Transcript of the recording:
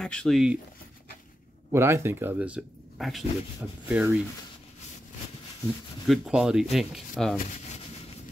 Actually, what I think of as actually a very good quality ink.